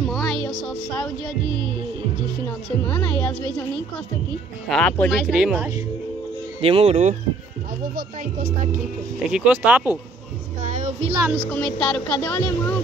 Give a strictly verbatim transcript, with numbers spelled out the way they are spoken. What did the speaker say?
Aí eu só saio dia de, de final de semana e às vezes eu nem encosto aqui. Ah, pode crer, mano. Demorou. Eu vou voltar a encostar aqui, pô. Tem que encostar, pô. Eu vi lá nos comentários, cadê o alemão?